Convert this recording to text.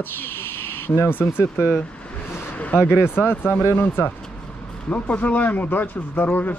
Și ne-am simțit agresați, am renunțat. Ну, пожелаем удачи, здоровья.